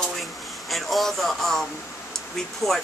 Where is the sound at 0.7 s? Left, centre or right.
Centre.